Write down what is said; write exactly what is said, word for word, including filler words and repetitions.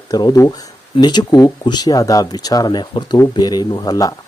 ಆಗ್ತಿರೋದು ನಿಜಕ್ಕೂ ಖುಷಿಯಾದ ವಿಚಾರನೆ ಹೊರತು ಬೇರೇನೂ ಅಲ್ಲ.